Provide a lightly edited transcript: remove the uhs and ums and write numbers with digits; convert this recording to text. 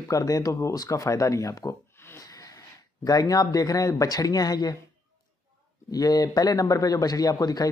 कर दें तो उसका फ़ायदा नहीं है आपको। गायें आप देख रहे हैं, बछड़ियाँ हैं। ये पहले नंबर पे जो बछड़ी आपको दिखाई।